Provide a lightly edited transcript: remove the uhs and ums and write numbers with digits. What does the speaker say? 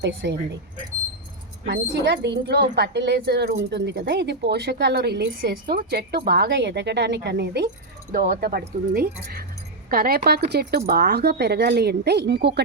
వేసేయండి. మంచిగా దీంట్లో ఫర్టిలైజర్ ఉంటుంది కదా, ఇది పోషకాలు రిలీజ్ చేస్తూ చెట్టు బాగా ఎదగడానికి అనేది దోహదపడుతుంది. కరివేపాకు చెట్టు బాగా పెరగాలి అంటే ఇంకొక